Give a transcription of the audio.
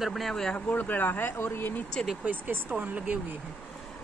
बनाया हुआ है, गोल गला है और ये नीचे देखो इसके स्टोन लगे हुए हैं।